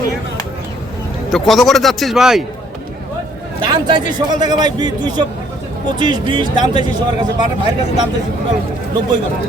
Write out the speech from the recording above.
তো কত করে যাচ্ছিস ভাই? দাম চাইছি সকাল থেকে ভাই 225 20 দাম চাইছি সবার কাছে, ভাইয়ের কাছে দাম চাইছি টোটাল 90 করে।